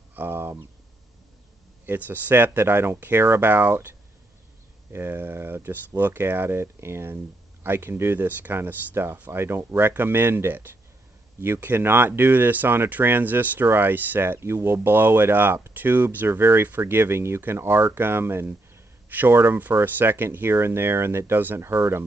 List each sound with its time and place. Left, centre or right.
0.1 s speech: right
1.9 s speech: right
4.9 s speech: right